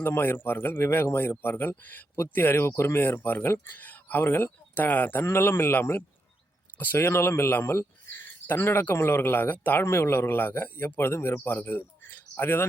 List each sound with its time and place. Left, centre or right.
0.0 s speech: left